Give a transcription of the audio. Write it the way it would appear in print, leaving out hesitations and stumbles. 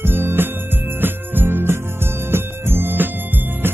(no speech)